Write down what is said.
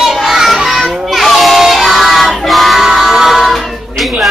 England.